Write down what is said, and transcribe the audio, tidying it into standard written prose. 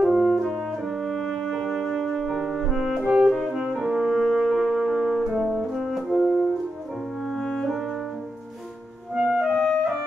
(no speech)